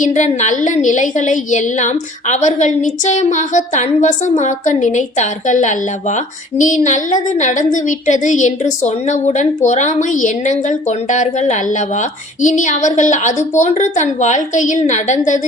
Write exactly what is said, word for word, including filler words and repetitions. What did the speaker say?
நல்ல நிலைகளை எல்லாம் அவர்கள் நிச்சயமாக தன்வசமாக்க நினைத்தார்கள் அல்லவா? நீ நல்லது நடந்துவிட்டது என்று சொன்னவுடன் பொறாமை எண்ணங்கள் கொண்டார்கள் அல்லவா? இனி அவர்கள் அதுபோன்று தன் வாழ்க்கையில் நடந்தது.